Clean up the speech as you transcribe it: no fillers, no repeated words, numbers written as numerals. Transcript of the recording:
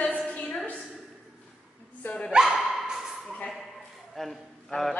Says Teeters. So did I. Okay. And